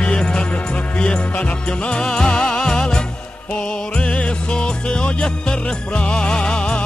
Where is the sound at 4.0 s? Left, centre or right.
Left.